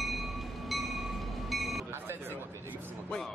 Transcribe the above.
I said single digit. Wait.